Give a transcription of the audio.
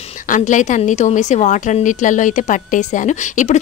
అంట్లయితే అన్నీ తోమేసి వాటర్ అన్నిట్లలో అయితే పట్టేశాను. ఇప్పుడు.